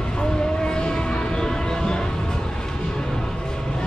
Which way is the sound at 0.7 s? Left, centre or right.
Left.